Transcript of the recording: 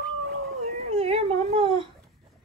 Oh, there, there, Mama.